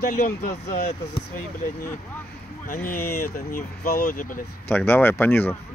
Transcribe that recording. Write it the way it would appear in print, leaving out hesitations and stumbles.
Удален за свои, блядь, не, они это, не Володя, блядь. Так, давай по низу.